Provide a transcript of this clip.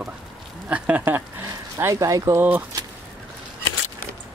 봐. 아이고 아이고.